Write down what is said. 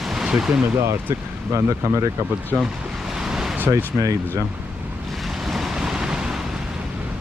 Çekemedi artık. Ben de kamerayı kapatacağım. Çay içmeye gideceğim.